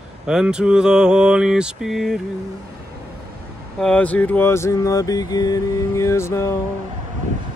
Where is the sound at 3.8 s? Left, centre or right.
Centre.